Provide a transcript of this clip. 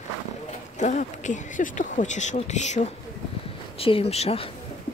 Тапки, все, что хочешь. Вот еще черемша.